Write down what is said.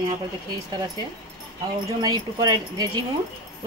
यहाँ पर देखिए इस तरह से। और जो मैं यूट्यूब पर भेजी हूँ।